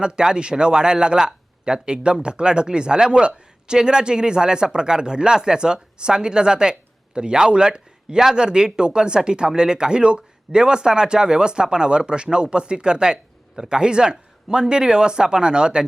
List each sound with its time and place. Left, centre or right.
0.0 s speech: right